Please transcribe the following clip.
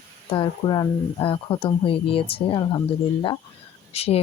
তার কোরআন খতম হয়ে গিয়েছে আলহামদুলিল্লাহ। সে।